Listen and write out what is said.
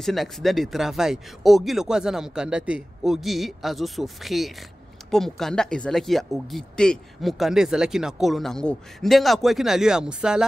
Na accident de travail, Ogi lokola aza na mokanda te, Ogi azosouffrir mpo mokanda ezalaki ya Ogi te, mokanda ezalaki na kolo nango. Ndenge akweki na lieu ya mosala.